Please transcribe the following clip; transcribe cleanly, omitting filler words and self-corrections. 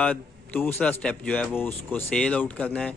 दूसरा स्टेप जो है वो उसको सेल आउट करना है।